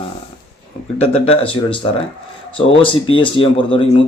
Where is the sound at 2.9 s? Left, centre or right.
Left.